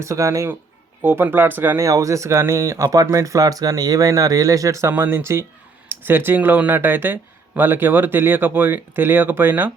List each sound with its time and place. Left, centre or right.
0.0 s speech: right
1.0 s speech: right
1.8 s speech: right